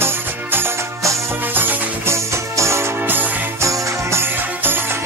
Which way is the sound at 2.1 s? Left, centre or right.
Right.